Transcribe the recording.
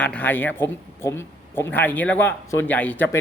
ไทยเงี้ยผมไทยอย่างเงี้ยแล้วก็ส่วนใหญ่จะเป็น